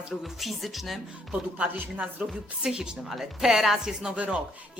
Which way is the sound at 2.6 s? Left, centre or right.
Right.